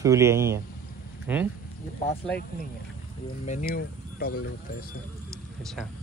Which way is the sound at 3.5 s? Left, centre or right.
Left.